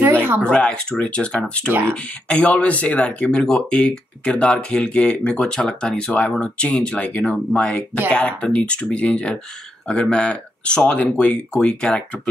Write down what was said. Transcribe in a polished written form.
Like Very humble. Rags to riches kind of story. And he always say that कि मेरे को एक किरदार खेल के मेरे को अच्छा लगता नहीं, so I want to change, like my the character needs to be changed. अगर मैं 100 दिन कोई कैरेक्टर।